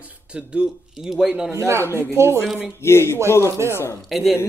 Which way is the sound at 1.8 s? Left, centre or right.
Left.